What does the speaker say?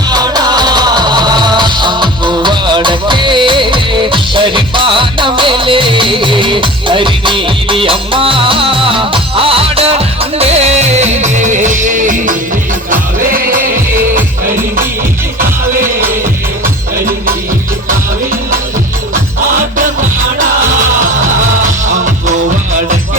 അങ്ങുവടക്കേ കരിമാനമേലേ കരിനീലി അമ്മ ആടണേ. കരിനീലി കാവേ, കരിനീലി കാവിൽ ആട്ടമാടാ. അങ്ങുവടക്കേ.